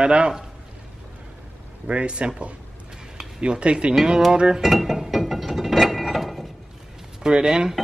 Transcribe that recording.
Right out. Very simple. You'll take the new rotor, put it in.